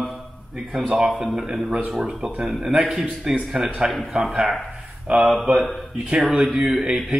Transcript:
It comes off and the reservoir is built in, and that keeps things kind of tight and compact. But you can't really do a